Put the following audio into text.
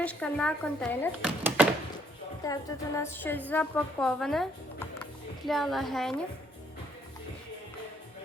Кришка на контейнер. Так, тут у нас щось запаковане для легенів.